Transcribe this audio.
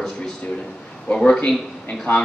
Forestry student, or working in